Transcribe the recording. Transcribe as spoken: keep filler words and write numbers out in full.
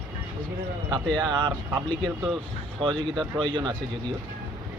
তাতে আর পাবলিকের তো সহযোগিতার প্রয়োজন আছে যদিও।